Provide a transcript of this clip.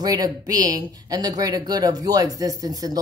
Greater being and the greater good of your existence and